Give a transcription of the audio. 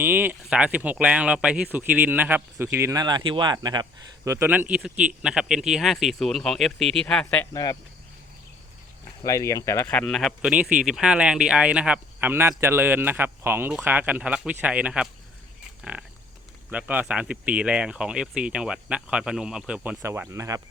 นี้36แรงเราไปที่สุคิรินนะครับ สุคิรินนราธิวาสนะครับ ส่วนตัวนั้นอิสกินะครับ NT 540ของ FC ที่ท่าแซะนะครับ ไล่เรียงแต่ละคันนะครับ ตัวนี้ 45 แรง DI นะครับอำนาจเจริญนะครับ ของลูกค้ากันทรลักษ์วิชัยนะครับ แล้วก็ 34 แรงของ FC จังหวัดนครพนมอำเภอพลสวรรค์นะครับ